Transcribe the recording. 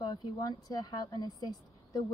If you want to help and assist the